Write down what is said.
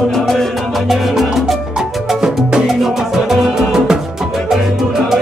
Una vela mañana y no pasa nada. Te prendo una.